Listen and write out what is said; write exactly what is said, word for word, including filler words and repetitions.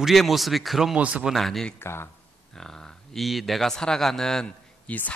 우리의 모습이 그런 모습은 아닐까. 아, 이 내가 살아가는 이